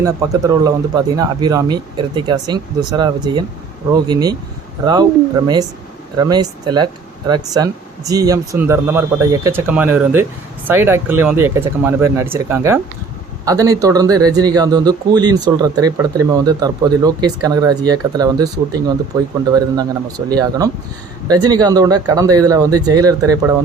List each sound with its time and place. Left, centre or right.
0.0 s speech: centre
6.1 s speech: centre
19.5 s speech: centre